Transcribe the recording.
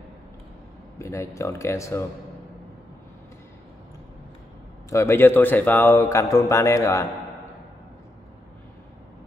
Bên này chọn cancel. Rồi bây giờ tôi sẽ vào control panel các bạn.